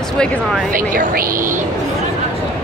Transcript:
This wig is on. Figurines.